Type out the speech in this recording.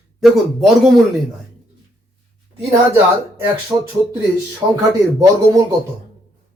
দেখুন, বর্গমূল নির্ণয়। 3136 সংখ্যাটির বর্গমূল কত?